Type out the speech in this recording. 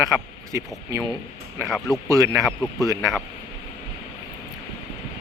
นะครับ 16 นิ้วนะครับ ลูกปืนนะครับ ลูกปืนนะครับ